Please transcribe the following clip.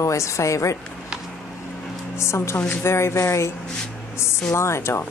Always a favourite. Sometimes very, very sly dot.